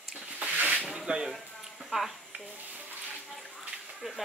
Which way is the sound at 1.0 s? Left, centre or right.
Centre.